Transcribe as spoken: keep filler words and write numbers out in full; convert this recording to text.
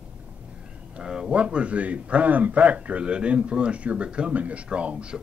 Uh, what was the prime factor that influenced your becoming a strong supporter?